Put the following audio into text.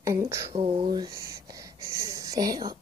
Intros set up.